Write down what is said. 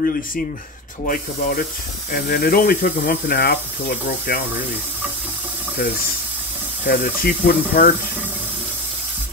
Really seem to like about it. And then it only took a month and a half until it broke down, really, because it had a cheap wooden part.